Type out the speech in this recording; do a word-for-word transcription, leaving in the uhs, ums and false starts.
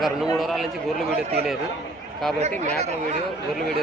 రెండు మూడు వారాల నుంచి గొర్రెల వీడియో తీయలేదు కాబట్టి మేకల వీడియో, గొర్రెల వీడియో.